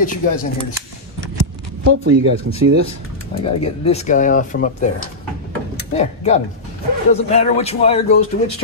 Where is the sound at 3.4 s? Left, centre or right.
Centre.